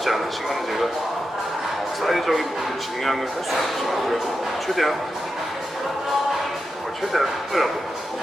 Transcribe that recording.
않은 시간에 제가 사이즈적인 부분 증량을 할 수 있지만 그래도 최대한 하려고.